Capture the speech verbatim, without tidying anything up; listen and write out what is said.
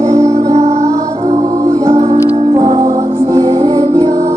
Radują pod niebiosami.